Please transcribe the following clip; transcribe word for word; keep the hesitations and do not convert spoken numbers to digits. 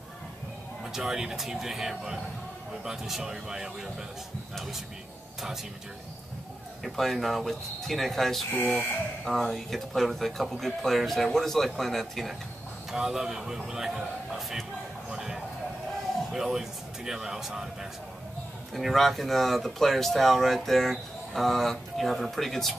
Majority of the teams in here, but we're about to show everybody that we're the best, that we should be top team in Jersey. You're playing uh, with Teaneck High School. Uh, you get to play with a couple good players there. What is it like playing at Teaneck? I love it. We're, we're like a, a family more than anything. We're always together outside of basketball. And you're rocking uh, the player's towel right there. Uh, you're having a pretty good